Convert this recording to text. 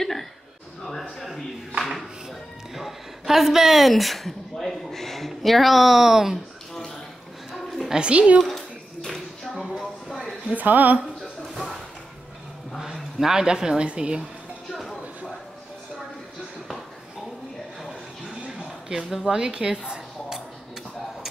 Dinner. Oh, that's gotta be interesting. Husband! You're home. I see you. It's huh? Now I definitely see you. Give the vlog a kiss.